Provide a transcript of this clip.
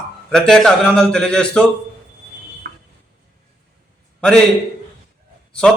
ప్రత్యేక అభినందనలు తెలియజేస్తూ, మరి.